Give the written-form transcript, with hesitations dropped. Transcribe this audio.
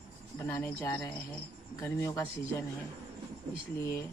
बनाने जा रहे हैं। गर्मियों का सीज़न है, इसलिए।